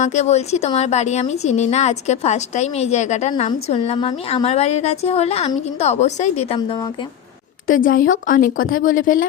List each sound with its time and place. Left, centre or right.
0.0 s a woman's voice: left
7.7 s speech: left